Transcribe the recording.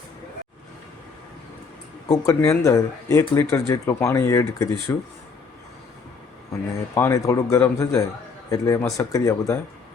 કુકરની અંદર 1 લીટર જેટલું પાણી એડ કરીશું અને પાણી થોડુંક ગરમ થઈ જાય એટલે એમાં સક્કરિયા બધા.